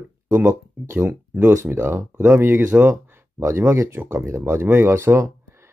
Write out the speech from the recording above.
음악 넣었습니다. 그 다음에 여기서 마지막에 쭉 갑니다. 마지막에 가서.